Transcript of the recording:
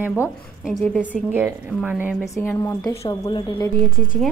নেব। এই যে বেসিংয়ের মধ্যে সবগুলো ঢেলে দিয়েছি।